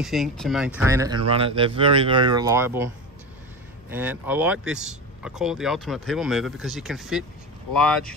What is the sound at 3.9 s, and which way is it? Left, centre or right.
Speech, centre.